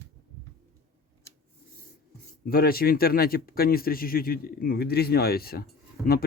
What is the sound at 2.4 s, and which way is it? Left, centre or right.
Speech, left.